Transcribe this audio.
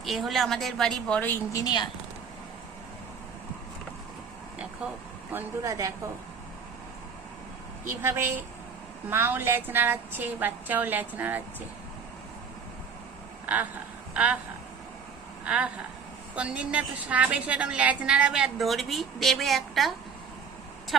এ হলো আমাদের বাড়ি বড় ইঞ্জিনিয়ার। দেখো বন্ধুরা, দেখো কিভাবে মাও ল্যাজ নাড়াচ্ছে, বাচ্চাও ল্যাজ নাড়াচ্ছে। আহা আহা আহা, কোনদিন না একটা সাপ এসে এরকম ল্যাজ নাড়াবে আর ধরবি, দেবে একটা।